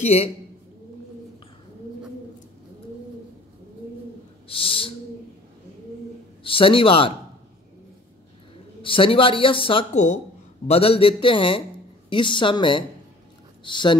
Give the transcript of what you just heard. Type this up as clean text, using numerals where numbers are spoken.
देखिए शनिवार, शनिवार यह स को बदल देते हैं इस समय।